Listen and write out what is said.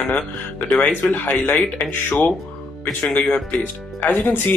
The device will highlight and show which finger you have placed. As you can see